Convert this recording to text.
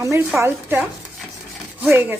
আমের পাল্পটা হয়ে গেছে।